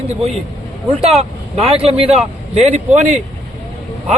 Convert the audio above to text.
పోయి ఉల్టా నాయకుల మీద లేనిపోని.